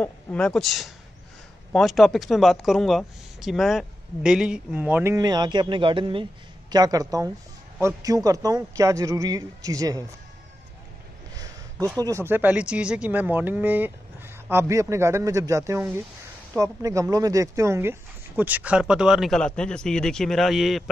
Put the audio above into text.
मैं कुछ 5 टॉपिक्स में बात करूंगा कि मैं डेली मॉर्निंग में आके अपने गार्डन में क्या करता हूं और क्यों करता हूं, क्या ज़रूरी चीज़ें हैं। दोस्तों, जो सबसे पहली चीज़ है कि मैं मॉर्निंग में, आप भी अपने गार्डन में जब जाते होंगे तो आप अपने गमलों में देखते होंगे कुछ खरपतवार निकल आते हैं। जैसे ये देखिए, मेरा ये